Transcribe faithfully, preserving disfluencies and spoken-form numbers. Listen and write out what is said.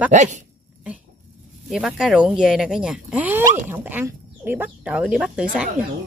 Bắt Ê. Đi bắt cá ruộng về nè cả nhà. Ê, không có ăn. Đi bắt, trời, đi bắt từ sáng vậy.